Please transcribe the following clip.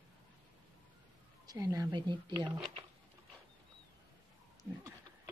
แช่น้ำไปนิดเดียว